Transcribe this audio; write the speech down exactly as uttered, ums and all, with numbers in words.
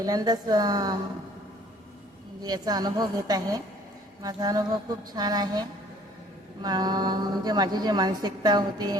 पहिल्यांदाच म्हणजे याचा अनुभव घेत आहे. माझा अनुभव खूप छान आहे. मा म्हणजे माझी जी मानसिकता होती.